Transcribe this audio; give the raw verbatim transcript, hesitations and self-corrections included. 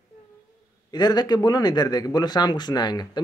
इधर देख के बोलो ना, इधर देख के बोलो, शाम को सुनाएंगे। तो।